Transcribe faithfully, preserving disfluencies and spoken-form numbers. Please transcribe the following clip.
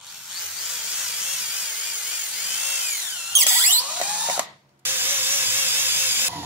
(no speech)